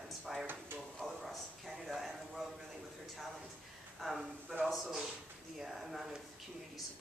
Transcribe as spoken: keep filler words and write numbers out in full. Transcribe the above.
Inspire people all across Canada and the world really with her talent, um, but also the uh, amount of community support.